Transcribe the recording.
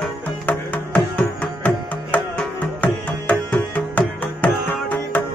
(no speech)